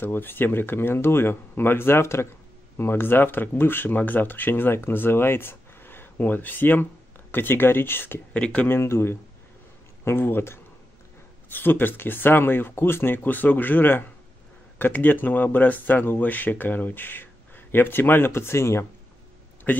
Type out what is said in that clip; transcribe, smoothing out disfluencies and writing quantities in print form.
Вот всем рекомендую. Макзавтрак, бывший Макзавтрак, я не знаю, как называется. Вот, всем категорически рекомендую. Вот. Суперский, самый вкусный кусок жира котлетного образца, ну вообще, короче. И оптимально по цене.